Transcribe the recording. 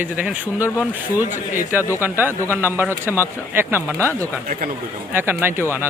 এই যে দেখেন সুন্দরবন শুজ, এটা দোকানটা, দোকান নাম্বার হচ্ছে মাত্র 1 নাম্বার না দোকান? 91 নাম্বার। 91।